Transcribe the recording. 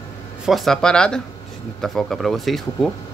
Forçar a parada. Deixa eu tentar focar pra vocês, focou.